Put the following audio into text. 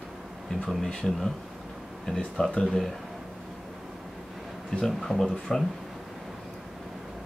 Information, and they started there. This one, how about the front?